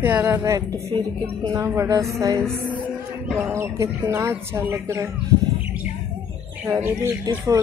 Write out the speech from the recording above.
प्यारा रेड, फिर कितना बड़ा साइज, वाह कितना अच्छा लग रहा है, वेरी ब्यूटीफुल।